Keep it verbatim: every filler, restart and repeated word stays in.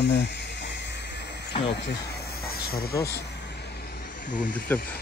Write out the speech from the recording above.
Ушундай кылып чыгарып атабыз. Бүгүн жүктөп.